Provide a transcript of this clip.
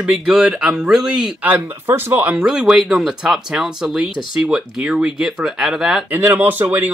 Be good. First of all, I'm really waiting on the Top Talents Elite to see what gear we get out of that. And then I'm also waiting